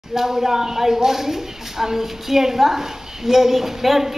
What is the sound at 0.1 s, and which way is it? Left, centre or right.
Speech, centre.